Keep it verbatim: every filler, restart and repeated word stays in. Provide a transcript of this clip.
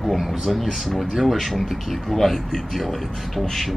За низ его делаешь, он такие глайды делает, толще.